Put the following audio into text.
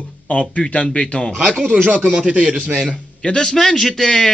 En putain de béton. Raconte aux gens comment t'étais il y a 2 semaines. Il y a 2 semaines, j'étais.